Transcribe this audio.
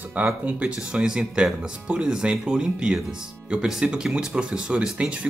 A competições internas, por exemplo, Olimpíadas. Eu percebo que muitos professores têm dificuldade